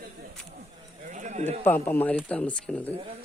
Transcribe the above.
ഇത് പാപ്പന്മാര് താമസിക്കുന്നത്.